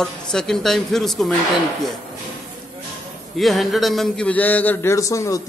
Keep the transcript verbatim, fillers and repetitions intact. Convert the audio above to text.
और second time फिर उसको मेंटेन किया है। ये hundred M M की बजाय अगर डेढ़ सौ में होती।